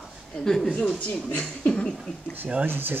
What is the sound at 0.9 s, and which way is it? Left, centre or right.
Speech, left.